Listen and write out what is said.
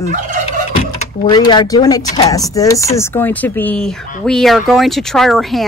We are doing a test. This is going to be, we are going to try our hand.